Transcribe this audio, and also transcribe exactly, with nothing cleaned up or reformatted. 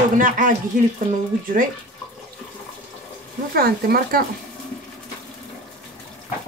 Joognaa caagii hilibka noogu jiray, ma fahantay? Marka.